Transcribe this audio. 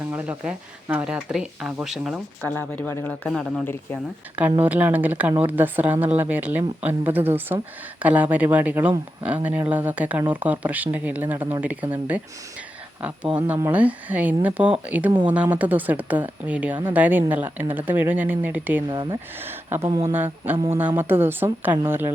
ങ്ങളിലൊക്കെ നവരാത്രി ആഘോഷങ്ങളും കലാപരിപാടികളൊക്കെ നടന്നുകൊണ്ടിരിക്കുകയാണ്. കണ്ണൂരിലാണെങ്കിൽ കണ്ണൂർ ദസറ എന്നുള്ള പേരിലും 9 ദിവസം കലാപരിപാടികളും അങ്ങനെയുള്ളതൊക്കെ കണ്ണൂർ കോർപ്പറേഷന്റെ കീഴിൽ നടന്നുകൊണ്ടിരിക്കുന്നുണ്ട്. അപ്പോൾ നമ്മൾ ഇന്നിപ്പോൾ ഇത് മൂന്നാമത്തെ ദിവസം എടുത്ത വീഡിയോ ആണ്. അതായത് ഇന്നലത്തെ വീഡിയോ ഞാൻ ഇന്ന് എഡിറ്റ് ചെയ്യുന്നതാണ്. അപ്പോൾ മൂന്നാമത്തെ ദിവസം കണ്ണൂരിലുള്ള.